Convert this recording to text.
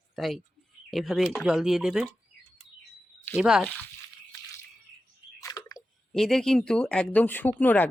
তাই এভাবে জল দিয়ে দেবে। এবার এদের কিন্তু একদম শুকনো রাখবে।